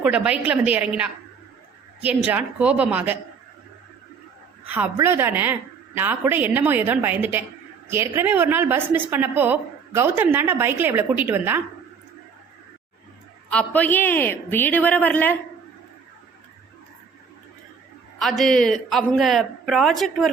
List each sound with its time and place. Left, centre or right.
0.0 s a man's voice: centre
4.6 s a woman's voice: centre
13.5 s speech: centre
18.2 s a man's voice: centre